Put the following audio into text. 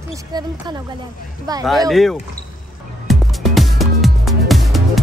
Se inscreva no canal, galera. Valeu! Valeu!